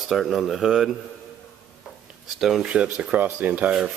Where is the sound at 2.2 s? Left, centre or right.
Centre; by 3.7 s right.